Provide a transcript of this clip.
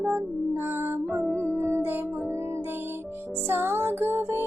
ನನ್ನ ಮುಂದೆ ಮುಂದೆ ಸಾಗುವೆ.